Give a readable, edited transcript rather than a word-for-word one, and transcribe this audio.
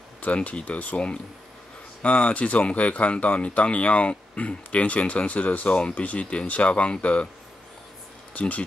整体的说明。那其实我们可以看到，当你要点选程式的时候，我们必须点下方的进去。